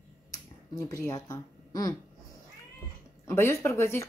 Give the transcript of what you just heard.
Неприятно. Боюсь проглотить.